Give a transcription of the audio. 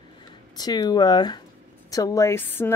to lay snug.